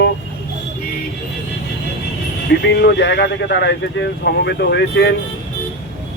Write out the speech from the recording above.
বিভিন্ন জায়গা থেকে তারা এসেছেন, সমবেত হয়েছেন।